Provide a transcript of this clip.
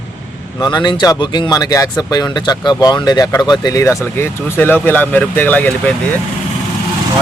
నున్న నుంచి ఆ బుకింగ్ మనకి యాక్సెప్ట్ అయి ఉంటే చక్కగా బాగుండేది. ఎక్కడికో తెలియదు అసలుకి. చూసేలోపు ఇలా మెరుపు తీగలాగా వెళ్ళిపోయింది.